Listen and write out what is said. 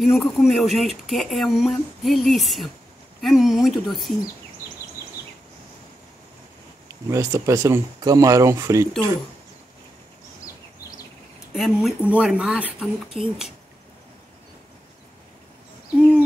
E nunca comeu, gente, porque é uma delícia. É muito docinho. Mas tá parecendo um camarão frito. Tô. É muito, o mormaço tá muito quente.